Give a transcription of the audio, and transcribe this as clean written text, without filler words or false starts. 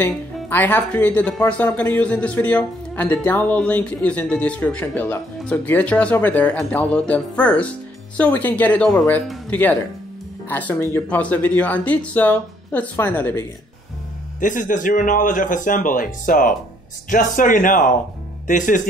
I have created the parts that I'm going to use in this video, and the download link is in the description below. So get your ass over there and download them first so we can get it over with together. Assuming you paused the video and did so, let's finally begin. This is the zero knowledge of assembly. So just so you know, this is the